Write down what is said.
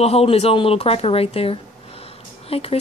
Holding his own little cracker right there. Hi, Chris.